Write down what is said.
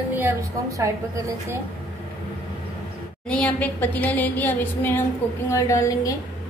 लिया, अब इसको हम साइड पर कर लेते हैं। मैंने यहाँ पे एक पतीला ले लिया। अब इसमें हम कुकिंग ऑयल डालेंगे।